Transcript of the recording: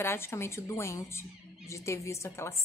Praticamente doente de ter visto aquela